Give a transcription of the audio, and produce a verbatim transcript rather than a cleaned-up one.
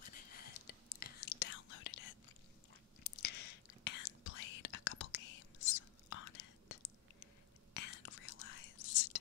Went ahead and downloaded it and played a couple games on it and realized.